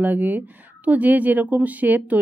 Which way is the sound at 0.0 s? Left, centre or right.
Right.